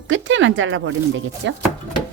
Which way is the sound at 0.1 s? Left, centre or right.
Right.